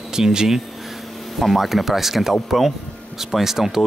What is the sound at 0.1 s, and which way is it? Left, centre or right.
Speech, centre.